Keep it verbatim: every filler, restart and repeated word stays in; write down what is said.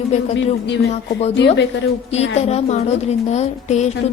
ಬೇಕಾದರೆ ಉಪ್ಪನ್ನ ಹಾಕೋಬೋದು. ನೀವು ಬೇಕಾದ್ರೆ ಉಪ್ಪು ಈ ಥರ ಮಾಡೋದ್ರಿಂದ ಟೇಸ್ಟು.